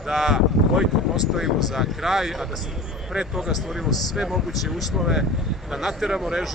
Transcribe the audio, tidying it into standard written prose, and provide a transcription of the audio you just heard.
Da bojkot ostavimo za kraj, a da pre toga stvorimo sve moguće uslove da nateramo režim.